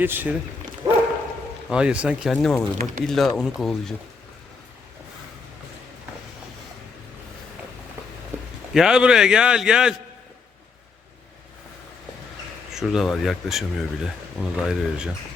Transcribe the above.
Geç içeri. Hayır, sen kendi mamanı. Bak illa onu kovalayacak. Gel buraya, gel gel. Şurada var, yaklaşamıyor bile. Ona da ayrı vereceğim.